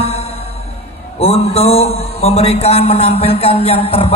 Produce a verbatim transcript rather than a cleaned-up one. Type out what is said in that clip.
Untuk memberikan, menampilkan yang terbaik.